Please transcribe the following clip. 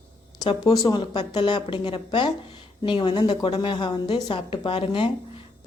Suppose உங்களுக்கு பத்தலை அப்படிங்கிறப்ப நீங்கள் வந்து அந்த குடமிளகாய் வந்து சாப்பிட்டு பாருங்கள்.